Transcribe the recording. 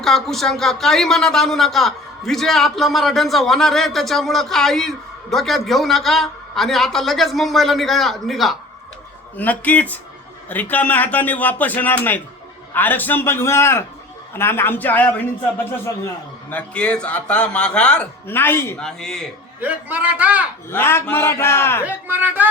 कुशंका काही मनात आणू नका. विजय आपला मराठ्यांचा होणार आहे, त्याच्यामुळं काही डोक्यात घेऊ नका आणि आता लगेच मुंबईला निघा निघा. नक्कीच रिकाम्या हाताने वापस येणार नाहीत, आरक्षण पण घेऊन येणार आणि आम्ही आमच्या आया बहिणींचा बदला सुद्धा घेऊन येणार. नक्कीच आता माघार नाही. नाही. एक मराठा लाख मराठा. एक मराठा.